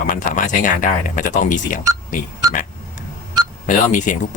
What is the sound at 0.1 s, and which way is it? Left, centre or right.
Speech, left.